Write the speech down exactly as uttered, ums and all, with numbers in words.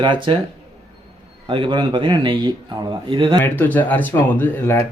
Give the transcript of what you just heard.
திராட்சை, அதுக்கப்புறம் வந்து பார்த்திங்கன்னா நெய், அவ்வளோதான். இதுதான் எடுத்து வச்ச அரிசி மாவு வந்து இதில் ஆட்.